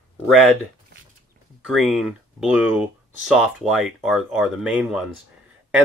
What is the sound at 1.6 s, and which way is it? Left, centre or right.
Speech, centre.